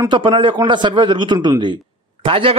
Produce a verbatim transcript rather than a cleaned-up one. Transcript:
పని లేకుండా సర్వే జరుగుతుంటుంది. తాజాగా.